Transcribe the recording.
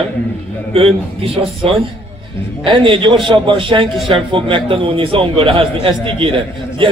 Ön, kisasszony, ennél gyorsabban senki sem fog megtanulni zongorázni, ezt ígérem. Gyere.